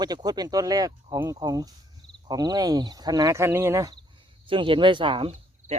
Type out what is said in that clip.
ก็จะคุดเป็นต้นแรกของไอ้คะน้าคันนี้นะ ซึ่งเห็นไว้สามแต่